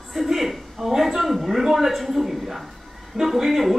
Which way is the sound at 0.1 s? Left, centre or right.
Centre.